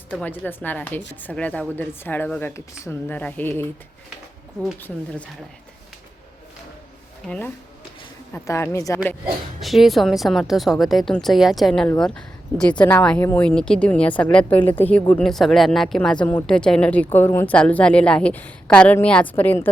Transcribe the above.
मस्त मजेत असणार आहे. सगळ्यात अगोदर झाडं बघा किती सुंदर आहेत, खूप सुंदर झाडं आहेत, है ना. आता आम्ही जा. श्री स्वामी समर्थ. स्वागत आहे तुमचं या चॅनलवर, ज्याचं नाव आहे मोहिनी की दुनिया. सगळ्यात पहिले तर ही गुड न्यूज सगळ्यांना की माझं मोठं चॅनल रिकवर होऊन चालू झालेलं आहे, कारण मी आजपर्यंत.